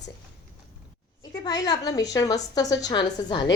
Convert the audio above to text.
इथे पाहिलं आपलं मिश्रण मस्त असं छान असं झालेलं.